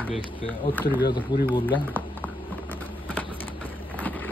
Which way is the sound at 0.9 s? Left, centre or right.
Centre.